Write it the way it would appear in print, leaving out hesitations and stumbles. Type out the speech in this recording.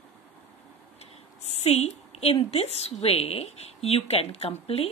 See, in this way you can complete.